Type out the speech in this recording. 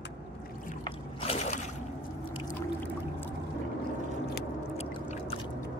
(no speech)